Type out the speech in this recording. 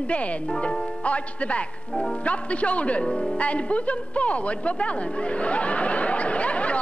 Bend. Arch the back. Drop the shoulders. And bosom forward for balance.